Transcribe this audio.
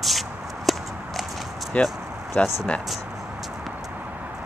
Yep, that's the net.